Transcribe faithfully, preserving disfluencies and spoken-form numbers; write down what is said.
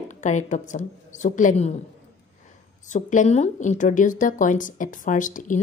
Correct option Suklengmung. Suklengmung introduced the coins at first in.